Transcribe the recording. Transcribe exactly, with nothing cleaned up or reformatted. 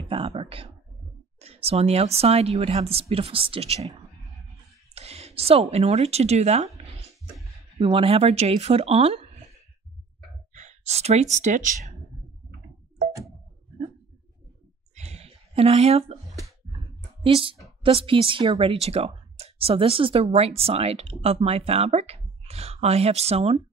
Fabric. So on the outside, you would have this beautiful stitching. So in order to do that, we want to have our J-foot on, straight stitch, and I have these this piece here ready to go. So this is the right side of my fabric. I have sewn.